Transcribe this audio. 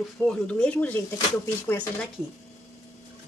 No forno do mesmo jeito aqui que eu fiz com essas daqui.